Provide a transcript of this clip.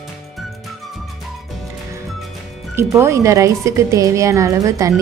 இப்போது இந்த ரைஸுக்கு தேவையான அளவு தண்ணி.